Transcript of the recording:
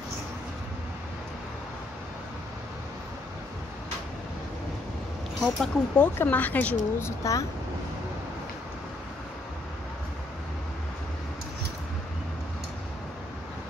Roupa com pouca marca de uso, tá?